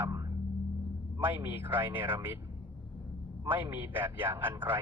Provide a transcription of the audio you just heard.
ไม่มีใครเนรมิต ไม่มีแบบอย่างอันใคร